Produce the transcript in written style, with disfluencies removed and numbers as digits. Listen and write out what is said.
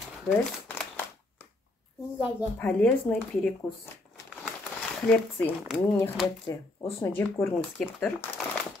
Біз полезный перекус. Хлебцы, мини хлебцы. Осыны жеп көргіміз келіп тұр.